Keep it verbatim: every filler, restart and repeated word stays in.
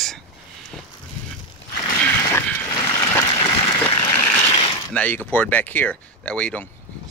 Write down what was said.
And now you can pour it back here. That way you don't.